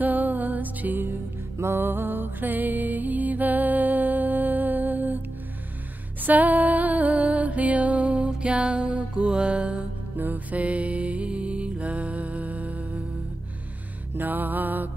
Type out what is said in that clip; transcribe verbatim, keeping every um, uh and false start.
Agus tír mo chléibhe sa shliabh geal gua na féile. Ná.